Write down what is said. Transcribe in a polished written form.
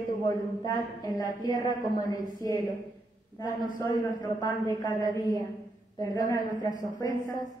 Tu voluntad en la tierra como en el cielo. Danos hoy nuestro pan de cada día. Perdona nuestras ofensas,